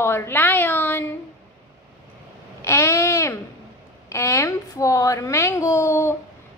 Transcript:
Lion. M. M for mango.